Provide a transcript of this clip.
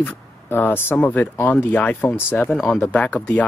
Some of it on the iPhone 7, on the back of the